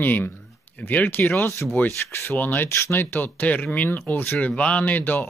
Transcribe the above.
Wielki rozbłysk słoneczny to termin używany do